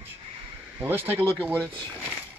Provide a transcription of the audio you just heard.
Now let's take a look at what it's